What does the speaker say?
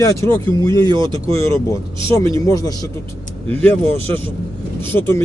5 років моєї отакої роботи. Що мені можна ще тут лівого, ще що то мені.